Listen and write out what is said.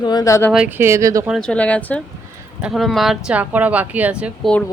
তোমার দাদাভাই খেয়ে দিয়ে দোকানে চলে গেছে, এখনও মার চা করা বাকি আছে, করব।